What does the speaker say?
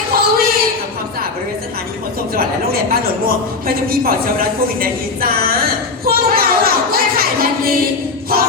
โควิด ทำความสะอาดบริเวณสถานีขนส่งจังหวัดและโรงเรียนบ้านโนนม่วงเพื่อทุกที่ปลอดเชื้อไวรัสโควิด-19 จ้า พวกเราเหล่ากล้วยไข่วันดีขอ